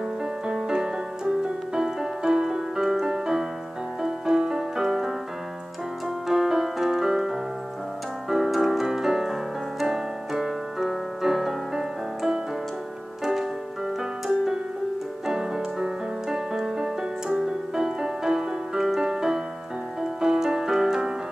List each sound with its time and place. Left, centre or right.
0.2 s music: centre